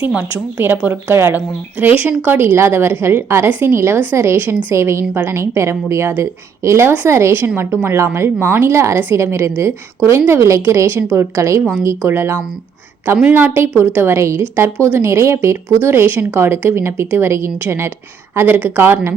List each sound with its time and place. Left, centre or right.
0.1 s a woman's voice: right
3.8 s a woman's voice: right
14.2 s a woman's voice: right